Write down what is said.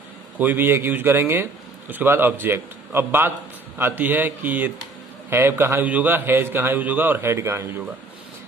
कोई भी एक यूज करेंगे, उसके बाद ऑब्जेक्ट। अब बात आती है कि हैव कहाँ यूज होगा, हैज कहाँ यूज होगा और हैड कहाँ यूज होगा।